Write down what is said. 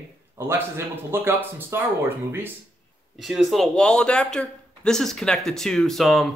Alexa is able to look up some Star Wars movies. You see this little wall adapter? This is connected to some